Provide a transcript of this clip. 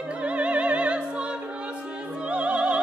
Que sa grâce.